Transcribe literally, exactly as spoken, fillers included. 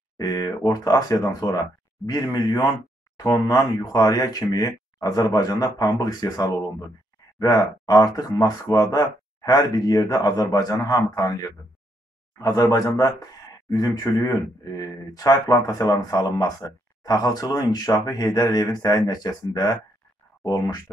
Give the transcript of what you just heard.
e, Orta Asiyadan sonra bir milyon tondan yuxarıya kimi Azərbaycanda pambıq istehsal olundu və artıq Moskvada hər bir yerdə Azərbaycanı hamı tanıyırdı. Azərbaycanda üzümçülüyün, e, çay plantasiyalarının salınması, taxılçılığın inkişafı Heydər Əliyevin səyi nəticəsində olmuşdur.